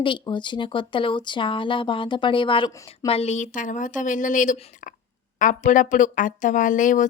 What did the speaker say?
వచ్చిన కొత్తలో చాలా బాధపడేవారు. మళ్ళీ తర్వాత వెళ్ళలేదు. అప్పుడప్పుడు అత్త వాళ్ళే.